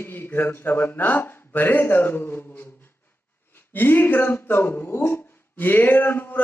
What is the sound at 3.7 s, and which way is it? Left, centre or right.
Speech, left.